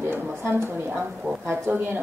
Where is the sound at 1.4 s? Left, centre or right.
Right.